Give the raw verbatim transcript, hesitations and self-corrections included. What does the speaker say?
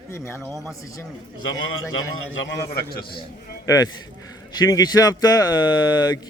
Diyeyim yani olması için elimizden gelen Zamana zamana gayreti zamana bırakacağız. gösteriyoruz yani. Evet. Şimdi geçen hafta e,